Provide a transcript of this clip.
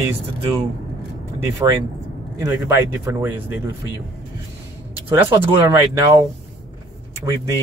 To do different, you know, if you buy it different ways, they do it for you. So that's what's going on right now with the